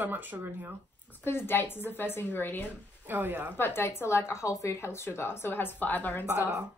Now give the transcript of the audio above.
So much sugar in here. Because dates is the first ingredient. Oh yeah. But dates are like a whole food health sugar, so it has fiber and stuff.